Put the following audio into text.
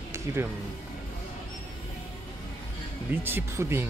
기름, 리치 푸딩.